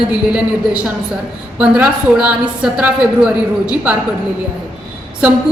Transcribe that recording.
दिलेल्या निर्देशानुसार 15, 16 आणि 17 फेब्रुवारी रोजी पार पडलेली आहे. संपूर्ण.